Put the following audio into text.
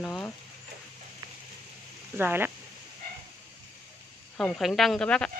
Nó dài lắm. Hồng Khánh Đăng các bác ạ.